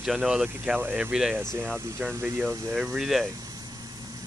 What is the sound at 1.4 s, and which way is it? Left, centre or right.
Speech, right.